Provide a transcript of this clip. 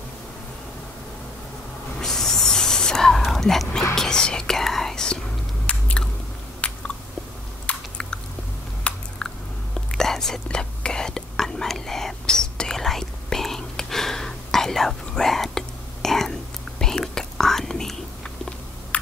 So let me kiss you guys. Does it look good on my lips? Do you like pink? I love red and pink on me.